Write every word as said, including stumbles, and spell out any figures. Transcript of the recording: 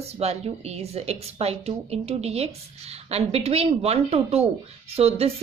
Value is x by two into dx, and between one to two, so this